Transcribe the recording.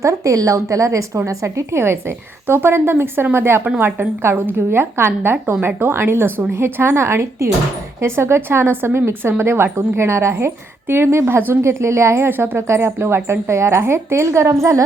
तर तेल लावून त्याला रेस्ट होण्यासाठी ठेवायचं आहे. तोपर्यंत मिक्सरमध्ये आपण वाटण काढून घेऊया. कांदा, टोमॅटो आणि लसूण हे छान आणि तीळ हे सगळं छान असं मी मिक्सरमध्ये वाटून घेणार आहे. तीळ मी भाजून घेतलेले आहे. अशा प्रकारे आपलं वाटण तयार आहे. तेल गरम झालं.